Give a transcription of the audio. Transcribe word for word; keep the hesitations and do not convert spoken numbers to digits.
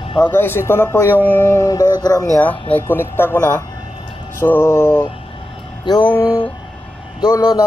Uh, guys, ito na po yung diagram niya. Naikonekta ko na. So, yung dulo ng